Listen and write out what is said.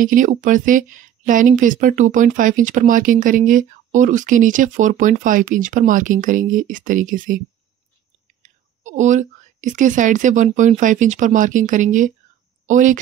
के लिए ऊपर से लाइनिंग फेस पर 2.5 इंच पर मार्किंग करेंगे और उसके नीचे 4.5 इंच पर मार्किंग करेंगे इस तरीके से, और इसके साइड से 1.5 इंच पर मार्किंग करेंगे और एक।